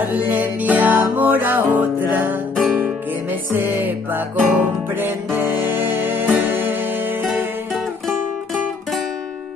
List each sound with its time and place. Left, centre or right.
0.0 s music: right
3.5 s music: right